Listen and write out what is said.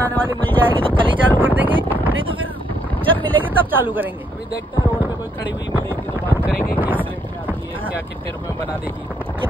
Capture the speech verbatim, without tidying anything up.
बनाने वाली मिल जाएगी तो कल ही चालू कर देंगे, नहीं तो फिर जब मिलेगी तब चालू करेंगे। अभी देखते हैं रोड पे कोई खड़ी हुई मिलेगी तो बात करेंगे किस रेट में आती है, क्या कितने रुपए में बना देगी।